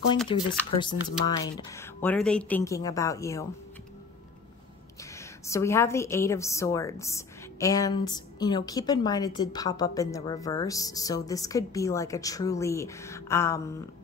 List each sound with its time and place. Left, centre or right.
0.3 s a woman's voice: centre
5.5 s a woman's voice: centre